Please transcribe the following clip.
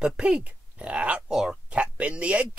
A pig, or cap in the egg.